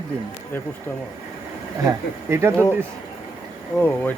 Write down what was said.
দিন। 21তম। হ্যাঁ, এটা তো ও। ও।